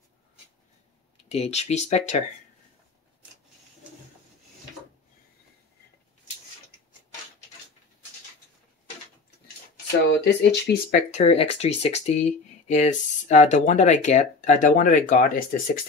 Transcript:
The HP Spectre. So this HP Spectre X360 is the one that I get. The one that I got is the